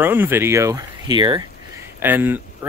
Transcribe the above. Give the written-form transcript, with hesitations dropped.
Drone video here, and